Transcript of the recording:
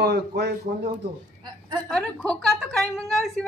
कोई कोनी लेऊ तो। अरे खोखा तो काई मंगावसी।